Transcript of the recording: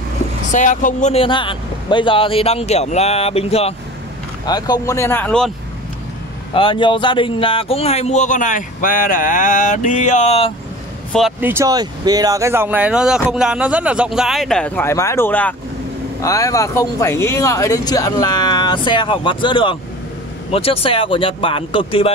Xe không có niên hạn, bây giờ thì đăng kiểm là bình thường. Đấy, không có niên hạn luôn. Nhiều gia đình là cũng hay mua con này về để đi phượt đi chơi, vì là cái dòng này nó không gian nó rất là rộng rãi để thoải mái đồ đạc. Đấy, và không phải nghĩ ngợi đến chuyện là xe hỏng vặt giữa đường. Một chiếc xe của Nhật Bản cực kỳ bền.